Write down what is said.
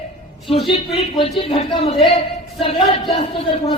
शोषित, पीडित, वंचित घटकामध्ये सगळ्यात जास्त जर कोणा